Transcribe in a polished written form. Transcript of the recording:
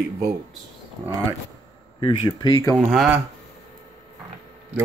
Volts. All right, here's your peak on high.